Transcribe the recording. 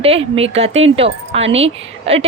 మీ గతేంటో అని.